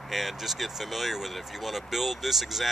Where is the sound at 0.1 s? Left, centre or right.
Centre.